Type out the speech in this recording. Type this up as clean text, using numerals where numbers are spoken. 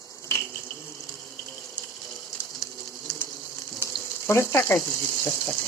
थोडंच टाकायचं, जिरे जास्त टाकायचं.